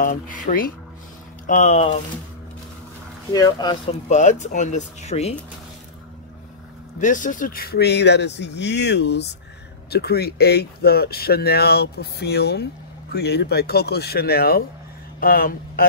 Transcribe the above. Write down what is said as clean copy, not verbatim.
Tree. Here are some buds on this tree. This is the tree that is used to create the Chanel perfume created by Coco Chanel.